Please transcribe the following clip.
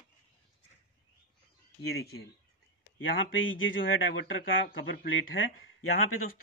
ये देखिए यहाँ पे ये जो है डाइवर्टर का कवर प्लेट है। यहाँ पे दोस्तों।